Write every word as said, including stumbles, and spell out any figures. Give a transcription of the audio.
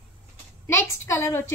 Next colour వచ్చేసి.